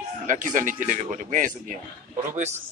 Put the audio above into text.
Nan ki zòn li te leve, Pòtoprens oubyen? Pòtoprens.